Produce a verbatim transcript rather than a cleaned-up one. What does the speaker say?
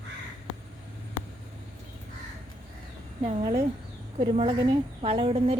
ഞങ്ങൾ കുരുമുളകിന് വളമിടുന്ന.